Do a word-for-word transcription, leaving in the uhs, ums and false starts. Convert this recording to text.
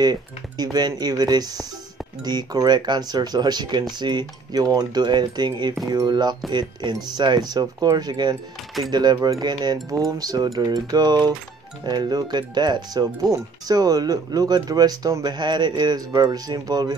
Even if it is the correct answer. So as you can see, you won't do anything if you lock it inside. So of course you can take the lever again and boom, so there you go. And look at that. So boom. So look, look at the redstone behind it. It is very simple. We